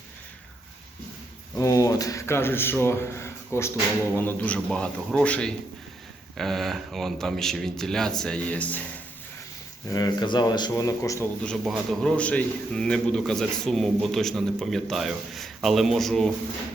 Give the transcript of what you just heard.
От, кажуть, що коштувало воно дуже багато грошей. Вон там ще вентиляція є. Казали, що воно коштувало дуже багато грошей. Не буду казати суму, бо точно не пам'ятаю. Але можу.